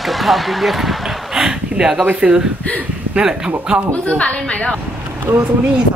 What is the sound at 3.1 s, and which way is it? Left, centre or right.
Speech, centre.